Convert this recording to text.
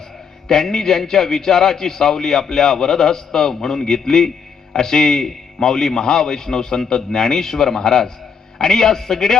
त्यांनी ज्यांच्या विचाराची सावली आपल्या वरदहस्त म्हणून घेतली असे माऊली महावैष्णव संत ज्ञानेश्वर महाराज. आणि या सगळ्या.